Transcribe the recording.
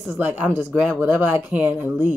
Is like, I'm just grab whatever I can and leave.